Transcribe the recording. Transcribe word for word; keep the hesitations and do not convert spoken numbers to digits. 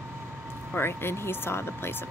Or and he saw the place of